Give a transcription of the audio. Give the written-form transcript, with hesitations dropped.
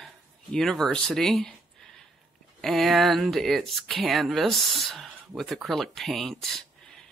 University, and it's canvas with acrylic paint.